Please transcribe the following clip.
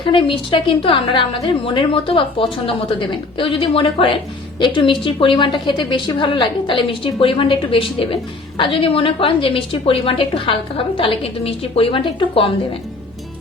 এখানে মিষ্টিটা কিন্তু আপনারা আপনাদের মনের মতো বা পছন্দ মতো দেবেন। কেউ যদি মনে করেন যে একটু মিষ্টির পরিমাণটা খেতে বেশি ভালো লাগে, তাহলে মিষ্টির পরিমাণটা একটু বেশি দেবেন। আর যদি মনে করেন যে মিষ্টির পরিমাণটা একটু হালকা হবে, তাহলে কিন্তু মিষ্টির পরিমাণটা একটু কম দেবেন।